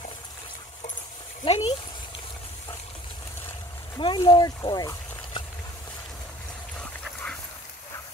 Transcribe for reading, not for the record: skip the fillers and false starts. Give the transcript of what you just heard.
Lenny? My Lord, boy.